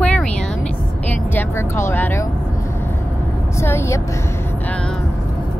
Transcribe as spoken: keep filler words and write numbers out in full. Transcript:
Aquarium in Denver, Colorado. So, yep. Um,